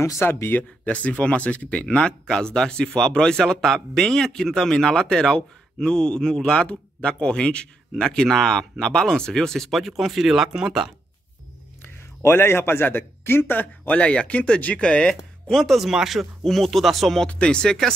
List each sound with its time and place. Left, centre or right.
0.2 s speech: left; by 10.5 s centre
12.2 s speech: left
13.9 s speech: left
15.5 s speech: centre
15.9 s speech: centre
17.3 s speech: left